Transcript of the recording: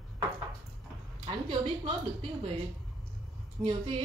Ảnh chưa biết nói được tiếng Việt. Nhiều khi.